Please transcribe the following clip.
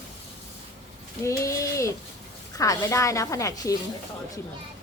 นี่ ขาดไม่ได้นะแผนกชิมเดี๋ยวชิมหน่อย